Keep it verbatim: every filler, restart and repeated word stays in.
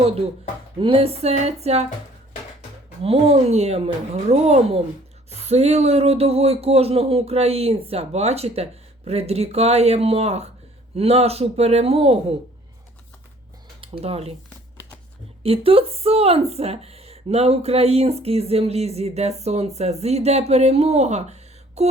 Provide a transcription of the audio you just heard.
Роду несеться молніями, громом, силою родової кожного українця. Бачите, предрікає маг нашу перемогу. Далі. І тут сонце. На українській землі зійде сонце, зійде перемога.